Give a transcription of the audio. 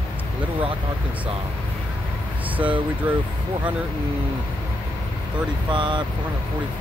Little Rock, Arkansas. So we drove 435, 445